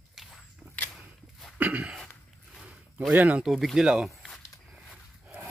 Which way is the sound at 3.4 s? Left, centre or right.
Centre.